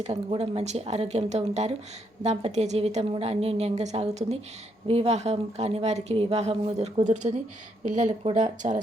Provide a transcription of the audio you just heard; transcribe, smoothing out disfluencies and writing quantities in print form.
కూడా మంచి ఆరోగ్యంతో ఉంటారు. దాంపత్య జీవితం కూడా అన్యోన్యంగా సాగుతుంది. వివాహం కాని వారికి వివాహం కుదురుతుంది. పిల్లలు కూడా చాలా.